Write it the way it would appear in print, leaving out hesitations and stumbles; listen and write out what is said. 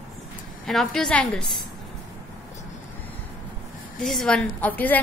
And obtuse angles. This is one obtuse angle.